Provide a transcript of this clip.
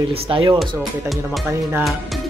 Release tayo. So kita nyo naman kanina,